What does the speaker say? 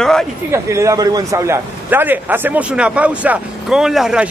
Hay chicas que le da vergüenza hablar. Dale, hacemos una pausa con las rayitas.